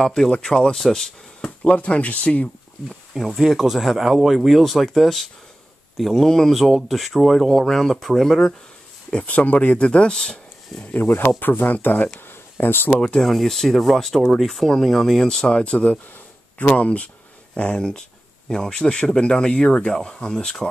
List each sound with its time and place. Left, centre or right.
0.0 s speech: centre
1.6 s speech: left
3.2 s speech: centre
9.3 s speech: left
9.8 s speech: centre
10.9 s speech: left
12.3 s a sound: left
13.2 s speech: centre
16.5 s speech: left